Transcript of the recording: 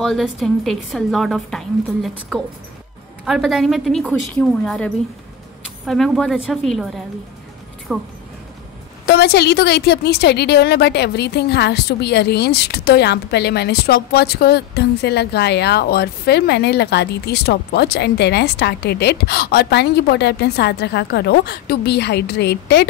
All this thing takes a lot of time, तो let's go. और पता नहीं मैं इतनी खुश क्यों हूँ यार अभी, पर मेरे को बहुत अच्छा फील हो रहा है अभी। Let's go. तो मैं चली तो गई थी अपनी स्टडी टेबल में, but everything has to be arranged. तो यहाँ पे पहले मैंने स्टॉप वॉच को ढंग से लगाया और फिर मैंने लगा दी थी stop watch and then I started it. और पानी की बॉटल अपने साथ रखा करो to be hydrated.